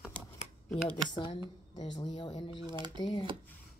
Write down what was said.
You have the sun. There's Leo energy right there.